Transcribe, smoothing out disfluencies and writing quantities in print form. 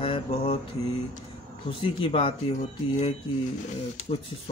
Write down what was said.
है। बहुत ही खुशी की बात ये होती है कि कुछ।